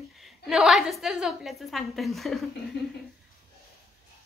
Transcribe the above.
9 वाजता तर झोपल्याचं सांगतात.